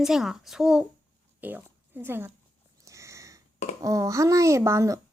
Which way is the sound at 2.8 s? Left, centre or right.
Right.